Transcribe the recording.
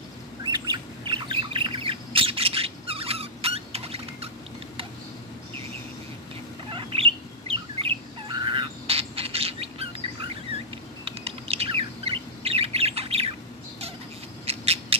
(no speech)